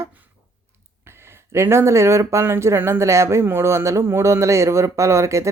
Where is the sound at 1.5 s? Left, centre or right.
Right.